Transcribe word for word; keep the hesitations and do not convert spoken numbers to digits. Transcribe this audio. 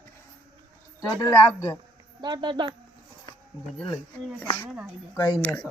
তো এটা লাগ। দাঁড় দাঁড় দাঁড়। বুঝলি? কই মে।